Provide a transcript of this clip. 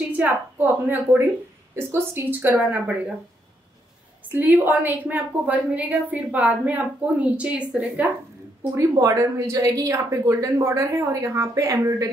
Stitch है, आपको अपने अकॉर्डिंग इसको स्टिच करवाना पड़ेगा। स्लीव और नेक में आपको वर्क मिलेगा, फिर बाद में आपको नीचे इस तरह का पूरी बॉर्डर मिल जाएगी। यहाँ पे गोल्डन बॉर्डर है और यहाँ पे एम्ब्रॉयडरी।